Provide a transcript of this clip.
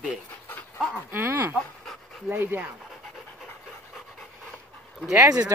Big. Uh-uh. Oh, lay down. Jazz is